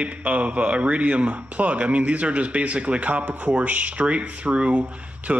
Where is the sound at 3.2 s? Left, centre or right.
Right.